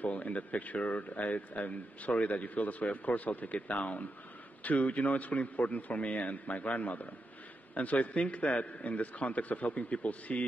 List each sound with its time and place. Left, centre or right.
0.0 s speech: left
3.6 s speech: left